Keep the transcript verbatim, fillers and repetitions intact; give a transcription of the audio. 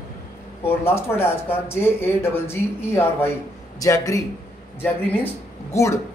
और last word है आज का J A double G E R Y, jaggery. Jaggery means गुड़।